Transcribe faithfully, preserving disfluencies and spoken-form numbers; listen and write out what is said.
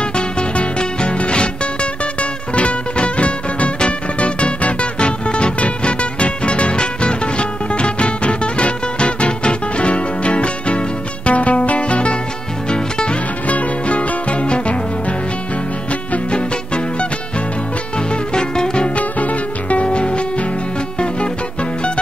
(no speech)